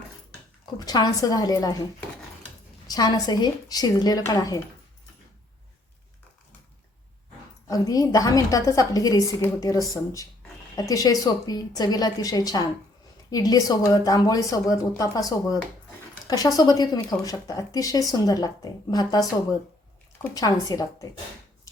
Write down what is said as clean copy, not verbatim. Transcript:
खूप छान असं झालेलं आहे. छान असं हे शिजलेलं पण आहे. अगदी 10 मिनिटातच आपली ही रेसिपी होते रसमची. अतिशय सोपी, चवीला अतिशय छान. इडलीसोबत, आंबोळीसोबत, उत्तापासोबत, कशासोबतही तुम्ही खाऊ शकता. अतिशय सुंदर लागते. भातासोबत खूप छान अशी लागते.